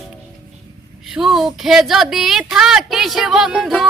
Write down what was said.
সুখে যদি থাকিস বন্ধু।